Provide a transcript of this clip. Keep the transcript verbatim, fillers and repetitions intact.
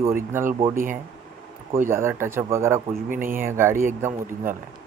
Original body है, कोई ज़्यादा टचअप वगैरह कुछ भी नहीं है, गाड़ी एकदम ओरिजिनल है।